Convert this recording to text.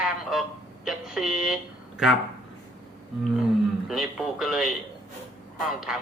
างออก74 ครับ นี่ปู่ก็เลยห้องถาม